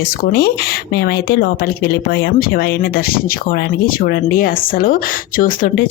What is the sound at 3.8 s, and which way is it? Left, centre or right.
Speech, left.